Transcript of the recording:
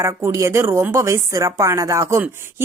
வரக்கூடியது ரொம்பவே சிறப்பானதாகும்.